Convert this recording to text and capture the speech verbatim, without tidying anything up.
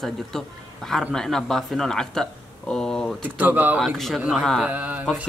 Jirto, waxaan rabnaa inaan baafino lacagta oo TikTok aan ka sheegno, haa, qofka.